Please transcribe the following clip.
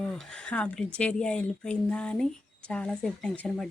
ఆ bridge area వెళ్ళిపోయిందా అని చాలాసేపు టెన్షన్ పడ్డా.